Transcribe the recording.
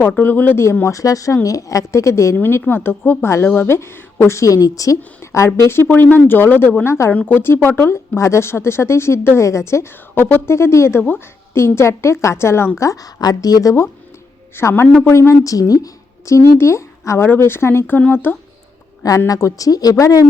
পটলগুলো দিয়ে মশলার সঙ্গে 1 থেকে 1.5 মিনিট মতো খুব ভালোভাবে কষিয়ে নিচ্ছি। আর বেশি পরিমাণ জলও দেবো না, কারণ কচি পটল ভাজার সাথে সাথেই সিদ্ধ হয়ে গেছে। ওপর থেকে দিয়ে দেবো 3-4টে কাঁচা লঙ্কা আর দিয়ে দেবো সামান্য পরিমাণ চিনি। চিনি দিয়ে আবারও বেশ খানিকক্ষণ মতো রান্না করছি। এবার এর